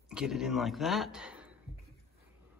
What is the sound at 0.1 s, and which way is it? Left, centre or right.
A man's voice, centre.